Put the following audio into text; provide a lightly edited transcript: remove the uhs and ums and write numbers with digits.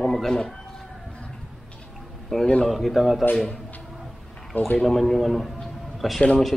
Ako maghanap. Ngayon, nakakita nga tayo. Okay naman yung ano. Kasya naman siya.